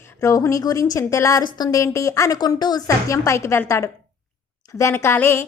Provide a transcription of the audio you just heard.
రోహిణి గురించి ఇంతలా అరుస్తుందేంటి అనుకుంటూ సత్యం పైకి వెళ్తాడు. వెనకాలే.